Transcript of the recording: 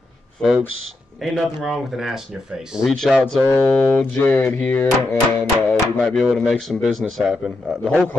Folks, ain't nothing wrong with an ass in your face. Reach out to old Jared here, and we might be able to make some business happen. The whole